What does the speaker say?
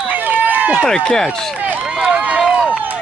What a catch.